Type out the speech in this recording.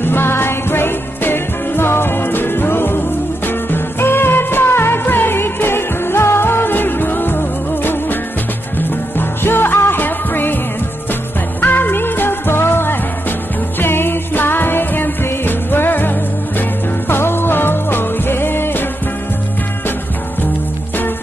My great big lonely room. In my great big lonely room. Sure I have friends, but I need a boy to change my empty world. Oh, oh, oh, yeah.